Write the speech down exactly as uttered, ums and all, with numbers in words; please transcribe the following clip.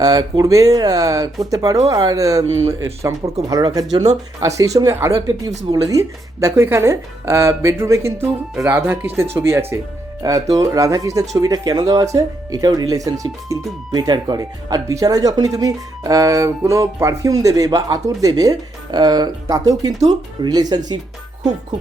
করবে, করতে পারো আর সম্পর্ক ভালো রাখার জন্য। আর সেই সঙ্গে আরও একটা টিপস বলে দিই। দেখো এখানে বেডরুমে কিন্তু রাধা কৃষ্ণের ছবি আছে। তো রাধাকৃষ্ণের ছবিটা কেন দেওয়া আছে? এটাও রিলেশনশিপ কিন্তু বেটার করে। আর বিছানায় যখনই তুমি কোনো পারফিউম দেবে বা আতর দেবে, তাতেও কিন্তু রিলেশনশিপ খুব খুব।